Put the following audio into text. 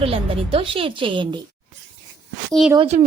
మిత్రులందరితో share చేయండి. ఈరోజు.